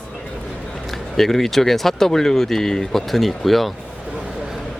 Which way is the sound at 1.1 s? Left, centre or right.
Centre.